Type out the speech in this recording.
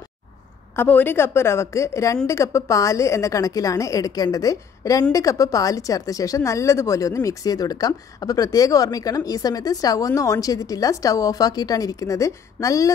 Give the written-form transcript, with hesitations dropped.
അപ്പോൾ 1 cup റവക്ക് 2 cup പാല് എന്ന കണക്കിലാണ് എടുക്കേണ്ടത്. 2 കപ്പ് പാല് ചേർത്ത ശേഷം നല്ലതുപോലെ ഒന്ന് മിക്സ് ചെയ്ത് കൊടുക്കാം. അപ്പോൾ പ്രത്യേകം ഓർമ്മിക്കണം, ഈ സമയത്ത് സ്റ്റൗ ഒന്നും ഓൺ ചെയ്തിട്ടില്ല, സ്റ്റൗ ഓഫാക്കിയിട്ടാണ് ഇരിക്കുന്നത്. നല്ല